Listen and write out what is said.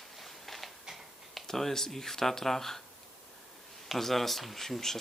To jest ich w Tatrach. No zaraz musimy.